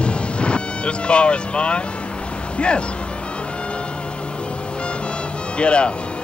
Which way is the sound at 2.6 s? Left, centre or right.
Left.